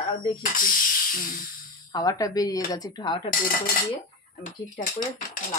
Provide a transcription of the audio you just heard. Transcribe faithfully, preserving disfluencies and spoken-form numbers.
দেখি হুম হাওয়াটা বেরিয়ে যাচ্ছে, একটু হাওয়াটা বের করে দিয়ে আমি ঠিকঠাক করে।